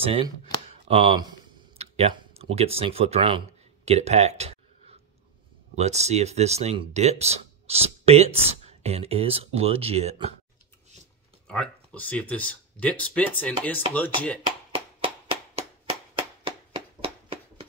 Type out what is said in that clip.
In. Yeah, we'll get this thing flipped around, get it packed. Let's see if this thing dips, spits, and is legit. All right, let's see if this dips, spits, and is legit.